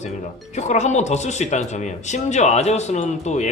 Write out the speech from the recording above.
됩니다. 효과를 한 번 더 쓸 수 있다는 점이에요. 심지어 아제우스는 또.